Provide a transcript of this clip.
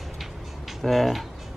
There.